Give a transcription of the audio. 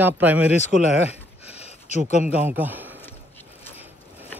यहाँ primary school है चुकम गांव का।